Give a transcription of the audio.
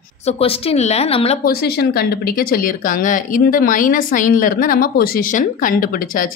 So கொஸ்டினில் நம்மளை position கண்டுபிடிக்க சொல்லியிருக்காங்க. இந்த மைனஸ் சைன்லேருந்து நம்ம பொசிஷன் கண்டுபிடிச்சாச்சு.